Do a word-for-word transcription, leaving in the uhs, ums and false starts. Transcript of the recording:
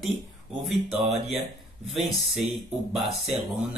O Vitória vencer o Barcelona.